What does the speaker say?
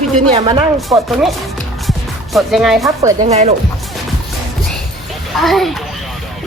พี่จูเนียร์มานั่งกดตรงนี้ กดยังไงครับ เปิดยังไงลูก